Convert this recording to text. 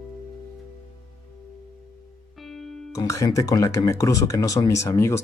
Con gente con la que me cruzo que no son mis amigos.